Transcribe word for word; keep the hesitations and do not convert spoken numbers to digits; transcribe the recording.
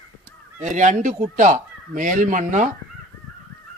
രണ്ട് കുട്ട മേൽമണ്ണ്.